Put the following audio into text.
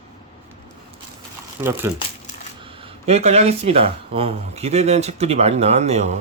여튼 여기까지 하겠습니다. 기대되는 책들이 많이 나왔네요.